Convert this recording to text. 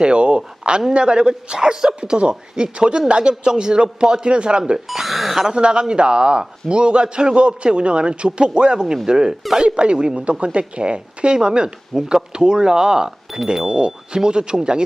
안 나가려고 철썩 붙어서 이 젖은 낙엽 정신으로 버티는 사람들 다 알아서 나갑니다. 무허가 철거업체 운영하는 조폭 오야봉님들 빨리빨리 우리 문통 컨택해. 퇴임하면 몸값 더 올라. 근데요, 김오수 총장이